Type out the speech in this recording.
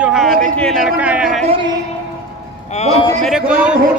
जोहार। देखिए लड़का आया है और मेरे को।